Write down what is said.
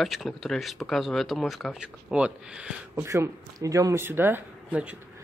Шкафчик, на который я сейчас показываю, это мой шкафчик. Вот. В общем, идем мы сюда, значит.